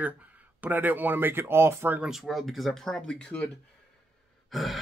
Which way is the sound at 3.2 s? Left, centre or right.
Left.